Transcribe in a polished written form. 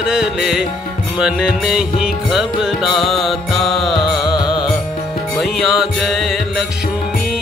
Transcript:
ले मन नहीं घबराता। मैया जय लक्ष्मी।